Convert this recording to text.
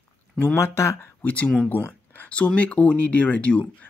No matter wetin wan go on. So make Ooni dey ready o.